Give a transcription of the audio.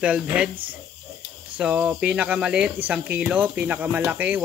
12 heads. So, pinakamaliit 1 kilo, pinakamalaki.